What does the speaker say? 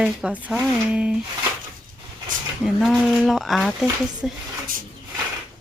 Có sao nó lo á thế cái gì.